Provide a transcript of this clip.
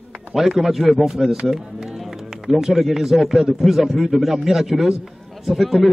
Voyez comment Dieu est bon, frères et sœurs. L'onction de guérison opère de plus en plus, de manière miraculeuse. Ça fait combien